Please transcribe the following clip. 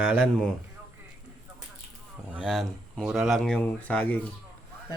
Pangalan mo. Ayan, mura lang yung saging.